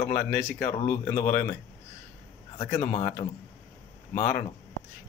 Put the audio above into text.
നമ്മൾ അന്വേഷിക്കാറുള്ളൂ എന്ന് പറയുന്നേ. അതൊക്കെ ഒന്ന് മാറ്റണം, മാറണം.